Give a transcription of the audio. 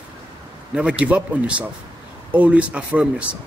Never give up on yourself. Always affirm yourself.